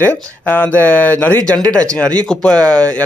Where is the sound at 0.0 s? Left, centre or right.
Left.